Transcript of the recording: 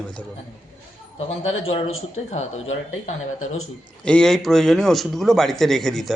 ব্যথা করে। কানে ব্যথা। তখন তাহলে জ্বরের ওষুধটাই খাওয়াতে হবে, জ্বরেরটাই কানে ব্যথার ওষুধ। এই এই প্রয়োজনীয় ওষুধগুলো বাড়িতে রেখে দিতে।